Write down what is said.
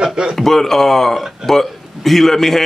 But he let me hang.